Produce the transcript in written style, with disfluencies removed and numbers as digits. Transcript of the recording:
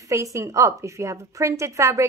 Facing up if you have a printed fabric.